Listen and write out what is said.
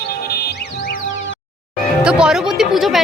তো পরবর্তী পুজো।